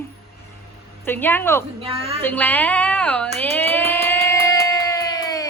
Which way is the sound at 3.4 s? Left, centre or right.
Centre.